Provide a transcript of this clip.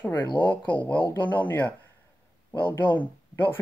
Local. Well done on you. Well done. Don't forget.